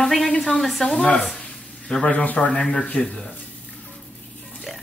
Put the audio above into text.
Don't think I can tell them the syllables? No. Everybody's going to start naming their kids that.